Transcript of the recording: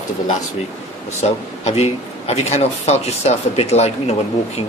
The last week or so, have you kind of felt yourself a bit like, when walking